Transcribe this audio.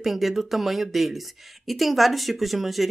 Depender do tamanho deles. E tem vários tipos de manjericão.